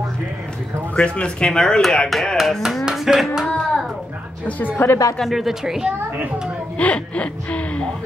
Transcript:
Christmas came early, I guess. Let's just put it back under the tree.